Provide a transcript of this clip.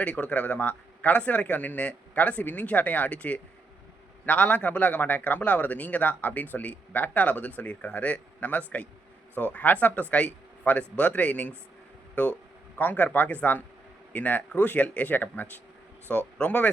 கொடுக்குற விதமாக கடைசி வரைக்கும் நின்று கடைசி வின்னிங் ஷாட்டையும் அடித்து, நான்லாம் கிரம்பிள் ஆக மாட்டேன், கிரம்பிள் ஆகிறது நீங்கள் தான் அப்படின்னு சொல்லி பேட்டால் பதில் சொல்லியிருக்கிறாரு நம்ம sky. So hats off to Sky for his birthday innings to conquer Pakistan in a crucial Asia Cup match. So ரொம்பவே.